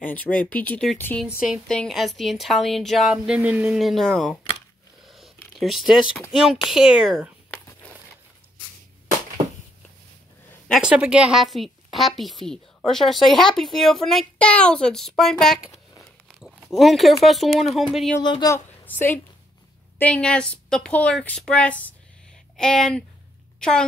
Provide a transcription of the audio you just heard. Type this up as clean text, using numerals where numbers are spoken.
And it's rated PG-13, same thing as The Italian Job. No, no, no, no, no. Here's disc. You don't care. Next up, I get Happy Feet. Or should I say Happy Feet over 9,000. Spine back. Don't Care Festival Warner Home Video logo. Same thing as the Polar Express and Charlie.